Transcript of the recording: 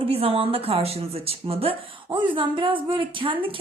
Bir zamanda karşınıza çıkmadı. O yüzden biraz böyle kendi